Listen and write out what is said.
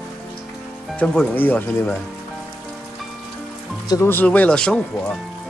真不容易啊，兄弟们，这都是为了生活。